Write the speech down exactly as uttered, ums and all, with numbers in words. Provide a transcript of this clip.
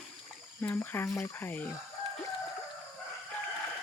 น้ำค้างไม้ไผ่อยู่